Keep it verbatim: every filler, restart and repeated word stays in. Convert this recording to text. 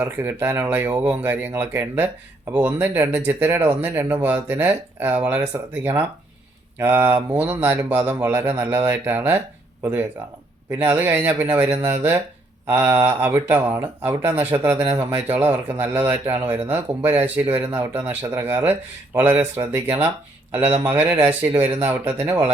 അവർക്ക് കിട്ടാനുള്ള യോഗവും കാര്യങ്ങളൊക്കെ ഉണ്ട്. അപ്പോൾ ഒന്നും രണ്ടും, ചിത്തിരയുടെ ഒന്നും രണ്ടും പാദത്തിന് വളരെ ശ്രദ്ധിക്കണം. മൂന്നും നാലും പാദം വളരെ നല്ലതായിട്ടാണ് പൊതുവെ കാണുന്നത്. പിന്നെ അത് കഴിഞ്ഞാൽ പിന്നെ വരുന്നത് അവിട്ടമാണ്. അവിട്ട നക്ഷത്രത്തിനെ സംബന്ധിച്ചോളം അവർക്ക് നല്ലതായിട്ടാണ് വരുന്നത്. കുംഭരാശിയിൽ വരുന്ന അവിട്ട നക്ഷത്രക്കാർ വളരെ ശ്രദ്ധിക്കണം. അല്ലാതെ മകരരാശിയിൽ വരുന്ന അവിട്ടത്തിന് വളരെ